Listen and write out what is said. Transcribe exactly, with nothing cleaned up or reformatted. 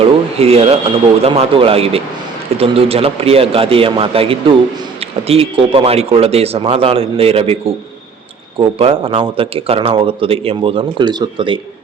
ಹಿರಿಯರ ಅನುಭವದ ಮಾತುಗಳಾಗಿವೆ. ಇದೊಂದು ಜನಪ್ರಿಯ ಗಾದೆಯ ಮಾತಾಗಿದ್ದು, ಅತಿ ಕೋಪ ಮಾಡಿಕೊಳ್ಳದೆ ಸಮಾಧಾನದಿಂದ ಇರಬೇಕು. ಕೋಪ ಅನಾಹುತಕ್ಕೆ ಕಾರಣವಾಗುತ್ತದೆ ಎಂಬುದನ್ನು ತಿಳಿಸುತ್ತದೆ.